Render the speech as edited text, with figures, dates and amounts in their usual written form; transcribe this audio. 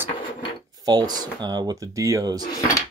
Faults with the Dios.